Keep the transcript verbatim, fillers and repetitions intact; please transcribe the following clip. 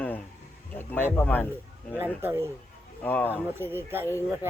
Gagmay pa man. Lantoy. Oo. Amo sige ka ingos.